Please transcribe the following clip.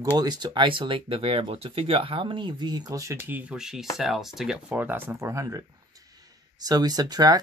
Goal is to isolate the variable to figure out how many vehicles should he or she sells to get 4,400. So we subtract.